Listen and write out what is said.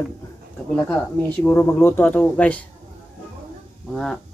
Kapila ka may siguro magluto ato, guys. Mga.